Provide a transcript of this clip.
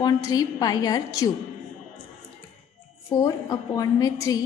3 pi r cube, 4 upon में 3।